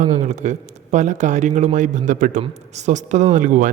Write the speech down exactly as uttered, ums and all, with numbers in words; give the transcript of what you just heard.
കുടുംബാംഗങ്ങൾക്ക് പല കാര്യങ്ങളുമായി ബന്ധപ്പെട്ടും സ്വസ്ഥത നൽകുവാൻ.